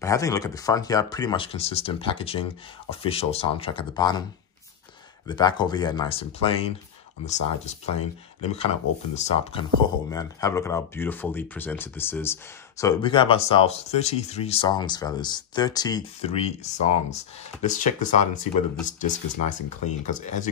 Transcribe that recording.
But having a look at the front here, pretty much consistent packaging, official soundtrack at the bottom. The back over here, nice and plain. On the side, just plain. Let me kind of open this up. Kind of, oh man, have a look at how beautifully presented this is. So we have ourselves 33 songs, fellas. 33 songs. Let's check this out and see whether this disc is nice and clean, because as you